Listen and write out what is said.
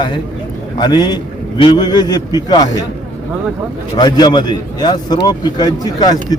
आहे आणि वेगवेगळे जे पिकं आहे राज्यामध्ये, या सर्व पिकांची काय स्थिती.